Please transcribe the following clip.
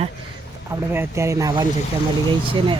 આપણે અત્યારે નાહવાની જગ્યા મળી ગઈ છે ને.